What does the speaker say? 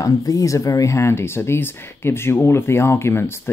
And these are very handy. So these gives you all of the arguments that